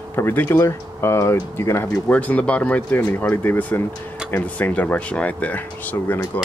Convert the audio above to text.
Perpendicular. You're gonna have your words in the bottom right there and the Harley Davidson in the same direction right there. So we're gonna go